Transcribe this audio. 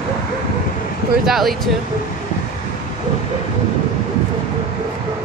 Where does that lead to?